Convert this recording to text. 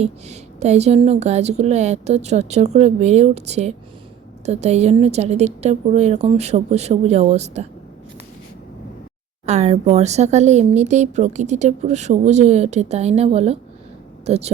তাই জন্য গাছগুলো এত চচ্চর করে বেড়ে উঠছে, তো তাই জন্য চারিদিকটা পুরো এরকম সবুজ সবুজ অবস্থা। আর বর্ষাকালে এমনিতেই প্রকৃতিটা পুরো সবুজ হয়ে ওঠে, তাই না বলো তো?